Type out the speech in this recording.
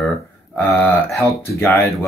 Help to guide.